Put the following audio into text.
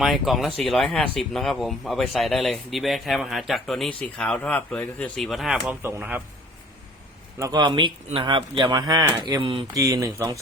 ไมค์กล่องละ 450 นะครับผม เอาไปใส่ได้เลย DBX แท้มหาจักรตัวนี้สีขาวภาพสวยก็คือ 4,500 พร้อมส่งนะครับ แล้วก็ mix นะครับ Yamaha MG 1 2